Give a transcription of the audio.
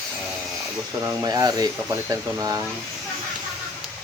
Gusto ng may-ari, papalitan ito ng